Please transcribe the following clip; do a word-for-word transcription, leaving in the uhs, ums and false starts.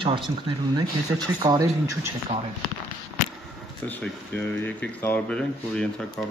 Արդյունքներ ունեք, եթե չեք արել, ինչու չեք արել։ Տեսեք, եկեք տարբերենք, որ ենթակառուցվածքները։